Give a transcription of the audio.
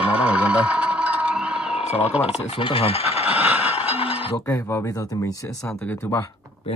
Nó đang ở gần đây. Sau đó các bạn sẽ xuống tầng hầm. Rồi ok, và bây giờ thì mình sẽ sang tới game thứ ba.